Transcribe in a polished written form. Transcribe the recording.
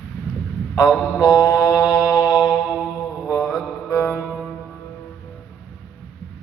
الله أكبر.